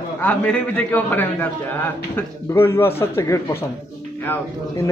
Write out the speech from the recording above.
आप मेरे पीछे क्यों पड़े हैं Amitabh? Because you are such a great person. In.